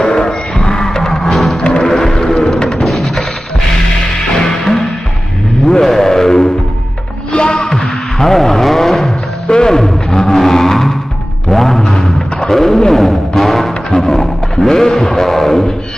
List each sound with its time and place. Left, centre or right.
0.0 s music: centre
1.6 s music: left
1.9 s a sound: centre
2.8 s music: centre
4.5 s music: centre
5.7 s a sound: centre
9.5 s a sound: centre
11.5 s music: centre
13.8 s roaring cats: centre